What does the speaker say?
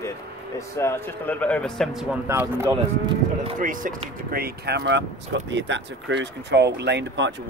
It's just a little bit over $71,000. It's got a 360-degree camera. It's got the adaptive cruise control, lane departure.